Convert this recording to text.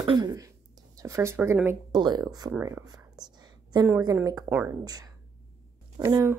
So first we're gonna make blue from Rainbow Friends. Then we're gonna make orange. Or no.